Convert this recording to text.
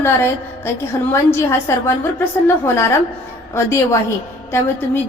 होणार आहे, कारण की हनुमानजी हा सर्वांवर प्रसन्न होणारा देव आहे. त्यामुळे तुम्ही.